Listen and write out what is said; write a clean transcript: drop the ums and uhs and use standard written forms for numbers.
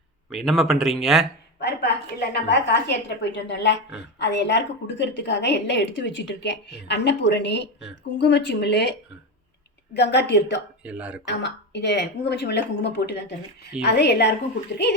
என்னம்மா பண்றீங்க? பாருப்பா, இல்லை நம்ம காசி யாத்திரை போயிட்டு வந்தோம்ல, அதை எல்லாருக்கும் கொடுக்கறதுக்காக எல்லாம் எடுத்து வச்சுட்டு இருக்கேன். அன்னபூரணி, குங்குமச்சிமிழ், கங்கா தீர்த்தம் எல்லாருக்கும். ஆமாம், இது குங்குமச்சிமிழ குங்குமம் போட்டு தான் தருவேன். அதை எல்லாருக்கும் கொடுத்துருக்கேன். இது.